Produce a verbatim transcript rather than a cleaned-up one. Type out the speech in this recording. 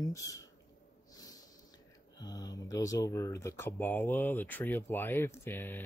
Um, it goes over the Kabbalah, the Tree of Life, and